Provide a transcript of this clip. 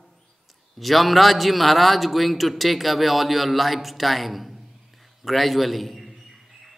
Jamraji Maharaj going to take away all your lifetime gradually.